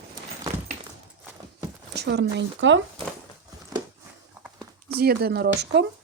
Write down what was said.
Чорненька. З єдинорожком.